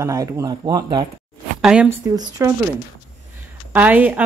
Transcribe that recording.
And I do not want that. I am still struggling. I